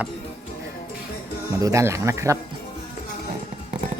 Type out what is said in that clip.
มาดูด้านหลังนะครับ